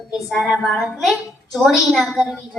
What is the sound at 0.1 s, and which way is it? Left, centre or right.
A woman's voice, centre.